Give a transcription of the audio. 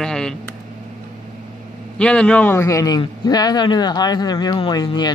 Heaven. You got the normal looking ending. You pass on to the highest of their beautiful voice in the end.